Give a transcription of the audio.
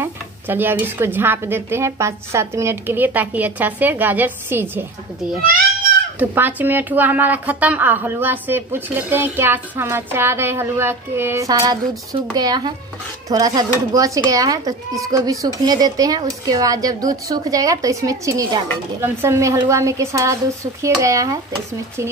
चलिए अब इसको झाँप देते हैं 5-7 मिनट के लिए, ताकि अच्छा से गाजर सीझे। दिए तो 5 मिनट हुआ हमारा ख़त्म। आ हलवा से पूछ लेते हैं क्या समाचार है हलवा के। सारा दूध सूख गया है, थोड़ा सा दूध बच गया है, तो इसको भी सूखने देते हैं। उसके बाद जब दूध सूख जाएगा तो इसमें चीनी डालेंगे। लमसम में हलवा में के सारा दूध सूखिए गया है, तो इसमें चीनी।